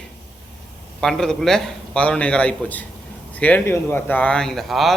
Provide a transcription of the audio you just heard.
பண்ணுறதுக்குள்ளே 11:15 ஆகி போச்சு. சரிண்டி வந்து பார்த்தா இந்த ஹால்.